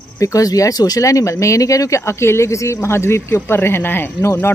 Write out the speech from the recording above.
Because we are social animal. मैं ये नहीं कह रही हूँ कि अकेले किसी महाद्वीप के ऊपर रहना है, नो, not.